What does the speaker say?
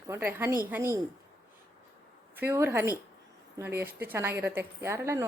ಇಟ್ಕೊಂಡ್ರೆ ಹನಿ ಹನಿ, ಪ್ಯೂರ್ ಹನಿ ನೋಡಿ ಎಷ್ಟು ಚೆನ್ನಾಗಿರುತ್ತೆ. ಯಾರೆಲ್ಲ.